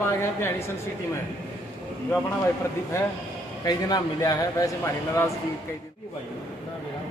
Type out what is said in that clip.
आ गया भिवानी सन सिटी में, जो अपना भाई प्रदीप है, कई दिन मिला है, वैसे हमारी नाराजगी कई दिन। भाई।